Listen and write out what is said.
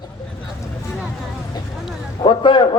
কথা।